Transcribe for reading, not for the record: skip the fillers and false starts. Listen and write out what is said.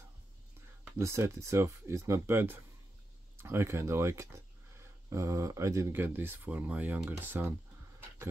The set itself is not bad. I kinda like it. I did get this for my younger son.